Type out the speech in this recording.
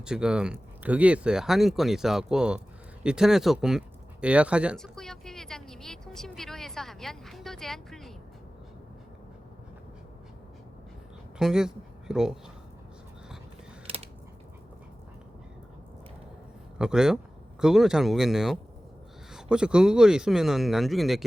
지금 그게 있어요. 할인권이 있어갖고 인터넷에서 예약하지. 축구협회 회장님이 통신비로 해서 하면 한도 제한 풀림. 통신비로. 아, 그래요? 그거는 잘 모르겠네요. 혹시 그걸 있으면은 나중에 내.